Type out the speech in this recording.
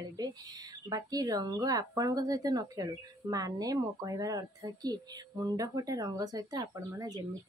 ଖେଳିବେ, ବାକି ରଙ୍ଗ ଆପଣଙ୍କ ସହିତ ନ ଖେଳୁ। ମାନେ ମୋ କହିବାର ଅର୍ଥ କି ମୁଣ୍ଡ ଫଟା ରଙ୍ଗ ସହିତ ଆପଣମାନେ ଯେମିତି।